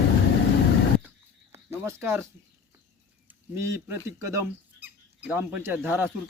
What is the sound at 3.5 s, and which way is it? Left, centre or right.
Speech, right.